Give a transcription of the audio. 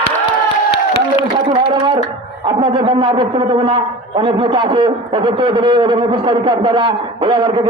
সংগ্রামী সাথী ভাইরা আমার, আপনাদের সামনে আর বক্তব্য দেবো না, অনেক নেতা আছে, বক্তব্য দেবে এবং 21 তারিখে আপনারা ভোলা মার্কেটে।